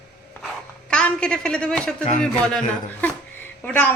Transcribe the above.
কান কেটে ফেলে দেবো এসব তো তুমি বলো না। ওটা।